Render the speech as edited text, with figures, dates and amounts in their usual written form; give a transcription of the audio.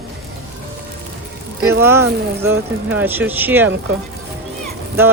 Білану, Золотий Шевченко. Давай.